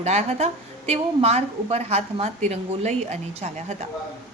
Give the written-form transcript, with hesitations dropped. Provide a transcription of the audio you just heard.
જોડાયા હતા. તેઓ માર્ગ ઉપર હાથમાં તિરંગો લઈ અને ચાલ્યા હતા.